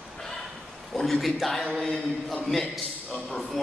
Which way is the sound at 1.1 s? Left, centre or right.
Centre.